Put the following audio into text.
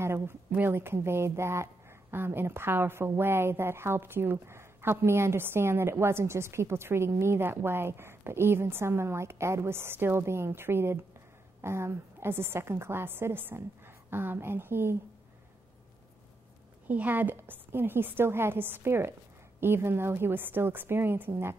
Really conveyed that in a powerful way that helped me understand that it wasn't just people treating me that way, but even someone like Ed was still being treated as a second-class citizen. And he still had his spirit, even though he was still experiencing that.